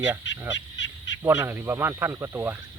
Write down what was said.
นะครับ บ่อนั้นก็สิประมาณ 1,000 กว่าตัว